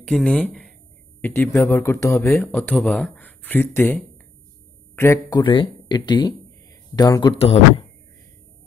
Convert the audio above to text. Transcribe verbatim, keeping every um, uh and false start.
কিনে এটি ব্যবহার করতে হবে অথবা ফ্রিতে ক্র্যাক করে এটি ডাউনলোড করতে হবে।